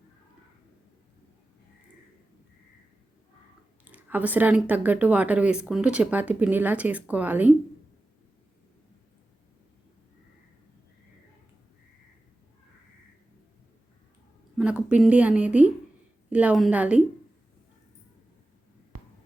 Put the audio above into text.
అవసరానికి తగ్గట్టు వాటర్ వేసుకుంటూ చపాతీ పిండిలా చేసుకోవాలి. మనకు పిండి అనేది ఇలా ఉండాలి.